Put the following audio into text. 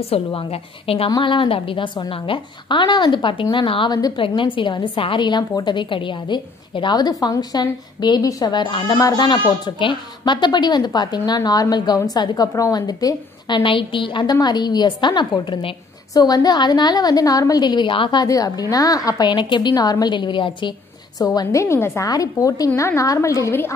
சொல்லுவாங்க. எங்கள் அம்மாலாம் வந்து அப்படி தான் சொன்னாங்க. ஆனால் வந்து பார்த்திங்கன்னா நான் வந்து ப்ரெக்னென்சியில் வந்து சாரீலாம் போட்டதே கிடையாது. ஏதாவது function, baby shower அந்த மாதிரி தான் நான் போட்டிருக்கேன். மற்றபடி வந்து பார்த்திங்கன்னா நார்மல் கவுன்ஸ், அதுக்கப்புறம் வந்துட்டு நைட்டி அந்த மாதிரி வியர்ஸ் தான் நான் போட்டிருந்தேன். ஸோ வந்து அதனால வந்து நார்மல் டெலிவரி ஆகாது அப்படின்னா அப்போ எனக்கு எப்படி நார்மல் டெலிவரி ஆச்சு? ஸோ வந்து நீங்கள் சாரீ போட்டிங்கன்னா நார்மல் டெலிவரி.